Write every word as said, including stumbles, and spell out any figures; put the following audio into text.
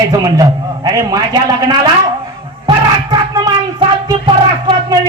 म्हणलं, अरे माझ्या लग्नाला परराष्ट्रातनं माणसं आलती, परराष्ट्रातनं.